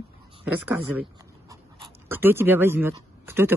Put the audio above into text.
Рассказывай. Кто тебя возьмет? Кто